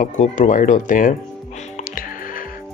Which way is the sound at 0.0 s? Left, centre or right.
Left.